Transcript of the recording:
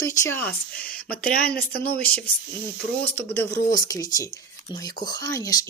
той час. Матеріальне становище, ну, просто буде в розквіті. Ну і кохання ж.